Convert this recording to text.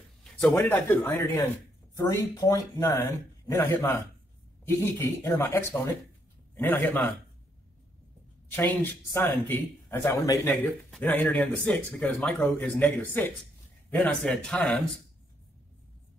So what did I do? I entered in 3.9, and then I hit my EE key, enter my exponent, and then I hit my change sign key. That's how I made it negative. Then I entered in the 6 because micro is negative 6. Then I said times.